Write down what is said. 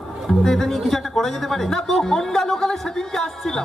তো এটা নিয়ে কিছু একটা করা যেতে পারে না। তো হন্ডা লোকালে সেদিনকে আসছিলাম।